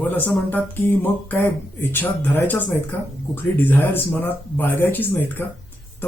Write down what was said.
असं म्हणतात की मग काय इच्छा धरायच्याच नाहीत का? कुठली डिझायर्स मनात बाळगायचीच नाहीत का? तर